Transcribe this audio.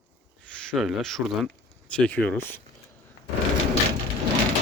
Şöyle şuradan çekiyoruz.